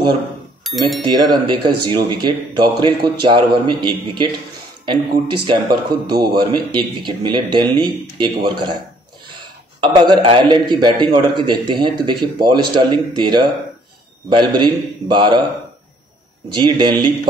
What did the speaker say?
Over में 13 run देकर 0 wicket, Dockrell को 4 ओवर में 1 wicket and Curtis camper को 2 ओवर में 1 विकेट मिले, डेनली 1 ओवर कराए। अब अगर आयरलैंड की बैटिंग ऑर्डर की देखते हैं तो देखिए पॉल स्टर्लिंग 13, बेलबरिन 12, जी डेनली।